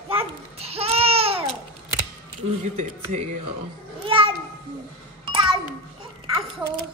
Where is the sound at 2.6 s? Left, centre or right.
Right.